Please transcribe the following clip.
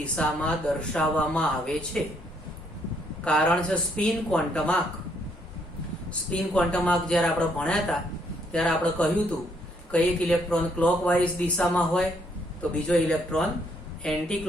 દિશામાં દર્શાવવામાં આવે છે. કારણ છે સ્પિન ક્વોન્ટમ આંક. સ્પિન ક્વોન્ટમ આંક જ્યારે આપણે ભણ્યા હતા ત્યારે આપણે કહ્યું હતું કે એક ઇલેક્ટ્રોન ક્લોકવાઇઝ દિશામાં હોય તો બીજો ઇલેક્ટ્રોન એન્ટી.